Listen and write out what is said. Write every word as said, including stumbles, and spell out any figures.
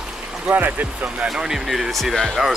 I'm glad I didn't film that. No one even needed to see that. That was